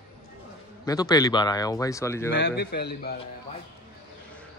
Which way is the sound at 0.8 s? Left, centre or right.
Centre.